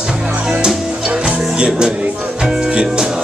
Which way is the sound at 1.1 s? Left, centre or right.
Centre.